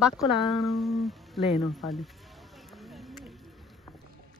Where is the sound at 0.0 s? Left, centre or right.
Centre.